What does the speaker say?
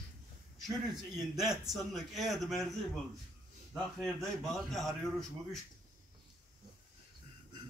Шуьрица ийна даьтта санна кӀеда-мерза а болуш, даккхийра дай бахара, тӀаьхьара йоруш бу иштта.